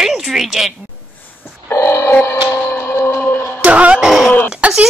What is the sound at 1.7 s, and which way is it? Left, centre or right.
Music, left.